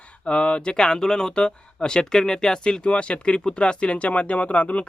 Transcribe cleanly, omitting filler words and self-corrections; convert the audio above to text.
जे काही आंदोलन होतं, शेतकरी नेते असतील किंवा शेतकरी पुत्र असतील यांच्या माध्यमातून आंदोलन.